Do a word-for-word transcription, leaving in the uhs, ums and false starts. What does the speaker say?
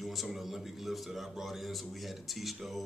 Doing some of the Olympic lifts that I brought in, so we had to teach those.